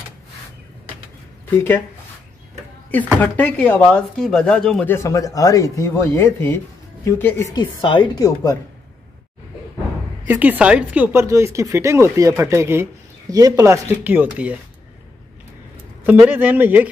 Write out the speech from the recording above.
ठीक है। इस फट्टे की आवाज़ की वजह जो मुझे समझ आ रही थी वो ये थी क्योंकि इसकी साइड के ऊपर, इसकी साइड्स के ऊपर जो इसकी फिटिंग होती है फट्टे की, ये प्लास्टिक की होती है। तो मेरे जहन में ये